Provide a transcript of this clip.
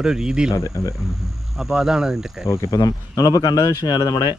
രീതിയിലാണ്. അതെ അതെ. അപ്പോൾ അതാണ് അതിന്റെ കാര്യം. ഓക്കെ, അപ്പോൾ നമ്മളിപ്പോൾ കണ്ടതെന്ന് വെച്ച് കഴിഞ്ഞാൽ നമ്മുടെ